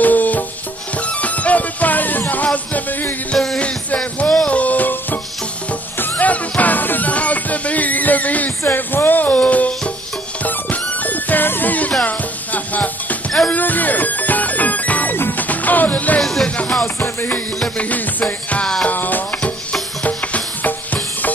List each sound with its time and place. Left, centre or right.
0.0 s music: left
16.2 s music: centre
16.4 s music: centre
17.0 s music: left